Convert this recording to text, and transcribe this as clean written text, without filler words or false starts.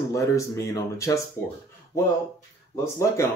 Letters mean on a chessboard? Well, let's look at them.